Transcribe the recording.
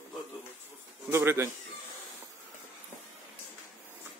Добрий день.